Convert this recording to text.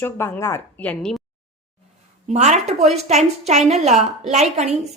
अशोक बांगार यांनी. Maharashtra police times चॅनलला like आणि.